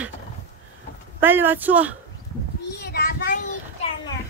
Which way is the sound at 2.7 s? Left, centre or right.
Left.